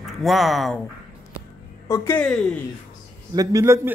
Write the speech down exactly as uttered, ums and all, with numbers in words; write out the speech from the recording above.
Wow. Okay. Let me, let me.